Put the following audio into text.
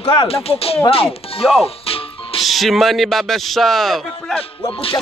Kal. Nan fo konbit. Yo. Chimani Barbershop. Epi plat. Wè pou.